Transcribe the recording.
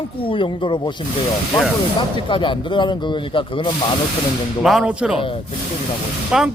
빵꾸 용도로 보시면 돼요. 빵꾸는 딱지값이 안 들어가는 거니까 그거는 15,000원 정도. 15,000원. 예, 정점이라고.